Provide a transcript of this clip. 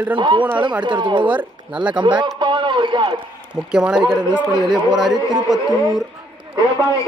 Run போனாலும் அடுத்தடுத்த over நல்ல கம்பேக். முக்கியமான விக்கெட்டை லூஸ் பண்ணி வெளியே போறாரு திருப்பத்தூர்.